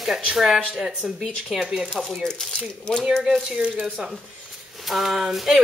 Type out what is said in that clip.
Got trashed at some beach camping a couple years, 1 year ago, 2 years ago, something. Anyway.